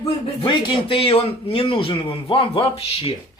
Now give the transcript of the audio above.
Выкиньте, и он не нужен он вам вообще.